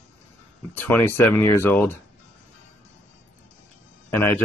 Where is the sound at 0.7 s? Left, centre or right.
Centre.